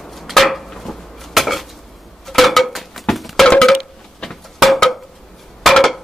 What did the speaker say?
(no speech)